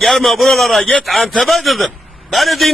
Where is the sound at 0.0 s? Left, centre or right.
Centre.